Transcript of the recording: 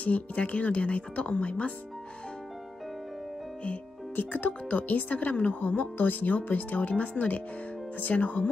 いただけるのではないかと思います。TikTok と Instagram の方も同時にオープンしておりますので、そちらの方も。